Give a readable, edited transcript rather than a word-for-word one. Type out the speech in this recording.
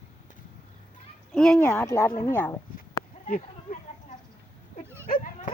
અહીંયા અહીંયા આટલે આટલે નહીં આવે.